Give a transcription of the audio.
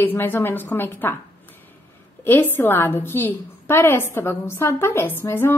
Mais ou menos como é que tá. Esse lado aqui parece que tá bagunçado? Parece, mas